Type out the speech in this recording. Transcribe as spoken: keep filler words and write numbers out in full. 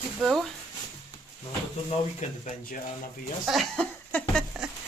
Był. No to to na weekend będzie, a na wyjazd?